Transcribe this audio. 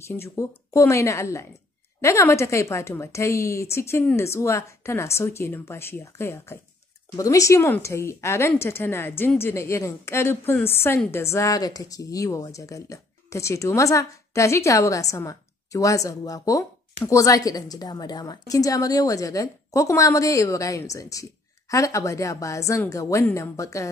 Kin ji ko? Komai na Allah ne. Ɗaga mata kai Fatima ta yi cikin nutsuwa tana sauke numfashi akai akai. Murmushi mom ta yi a ranta tana jinjina irin ƙarfin san da Zara take yi wa Wajagal ɗin. Ta ce, to maza tashi ki haura sama ki watsa ruwa ko za ki ɗan ji dama dama. Kin ji amaryar Wajagal ko kuma amaryar Ibrahim zance. Har abada ba zan ga wannan baƙar.